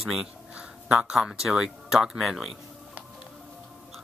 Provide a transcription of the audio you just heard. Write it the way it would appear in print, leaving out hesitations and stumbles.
Me, not commentary, documentary.